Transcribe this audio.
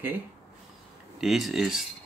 Okay, this is